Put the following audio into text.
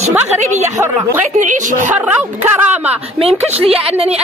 مغربية حره، بغيت نعيش حره وبكرامه، ما يمكنش ليا انني.